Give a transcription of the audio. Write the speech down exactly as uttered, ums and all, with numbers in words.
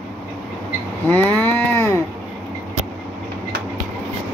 হ্যাঁ।